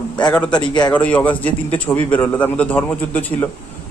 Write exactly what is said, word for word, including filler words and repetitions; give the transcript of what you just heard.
এগারো তারিখে, এগারোই অগস্ট যে তিনটে ছবি বেরোলো তার মধ্যে ধর্মযুদ্ধ ছিল।